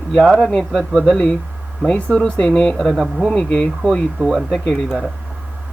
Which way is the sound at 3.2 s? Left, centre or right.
Centre.